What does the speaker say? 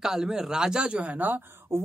काल में राजा जो है ना।